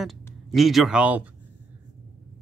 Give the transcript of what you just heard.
Need your help.